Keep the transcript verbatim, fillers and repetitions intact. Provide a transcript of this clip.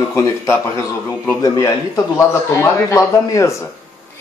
Conectar para resolver um problema. E ali tá do lado da tomada e do lado da mesa.